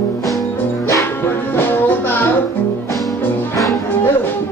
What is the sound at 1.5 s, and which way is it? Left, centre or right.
Music, left.